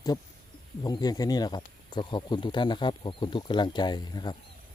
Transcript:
จบ ลงเพียงแค่นี้แหละครับ ก็ขอบคุณทุกท่านนะครับ ขอบคุณทุกกำลังใจนะครับ